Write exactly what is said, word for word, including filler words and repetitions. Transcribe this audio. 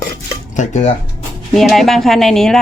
ใส่เกลือ มีอะไรบ้างคะในนี้?